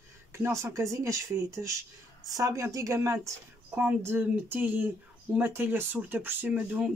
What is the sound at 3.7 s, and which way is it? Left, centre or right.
Speech, right.